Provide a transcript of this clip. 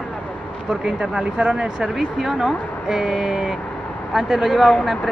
Porque internalizaron el servicio, ¿no? Antes lo llevaba una empresa.